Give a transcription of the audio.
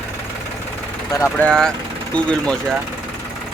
અત્યારે આપણે આ ટુ વ્હીલમાં છે આ.